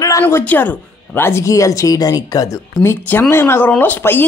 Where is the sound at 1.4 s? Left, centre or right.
Left.